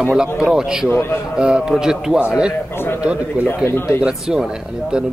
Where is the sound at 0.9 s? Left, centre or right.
Left.